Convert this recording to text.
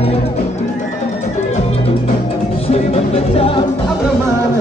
Chéri Moussa Thiam.